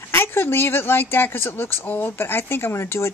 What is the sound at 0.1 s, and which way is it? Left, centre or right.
Speech, left.